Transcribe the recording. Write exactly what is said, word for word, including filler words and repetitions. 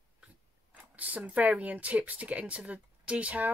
Some varying tips to get into the detail.